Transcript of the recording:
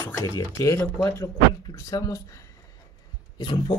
Sugería que R4 cual utilizamos es un poco.